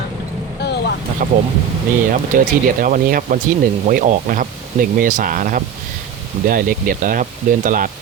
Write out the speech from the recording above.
เออว่ะ นะครับผมนี่ครับเจอทีเด็ดนะครับวันนี้ครับวันที่1หวยออกนะครับ1เมษายนนะครับ ได้เล็กเด็ดแล้วนะครับ เดินตลาด